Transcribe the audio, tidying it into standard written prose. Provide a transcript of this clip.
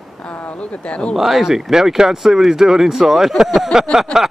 Oh, look at that. Amazing. Now we can't see what he's doing inside.